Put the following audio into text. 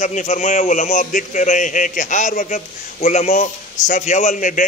साहब ने फरमाया उलमा आप देखते रहे हैं कि हर वक्त उलमा सफ़ अव्वल में।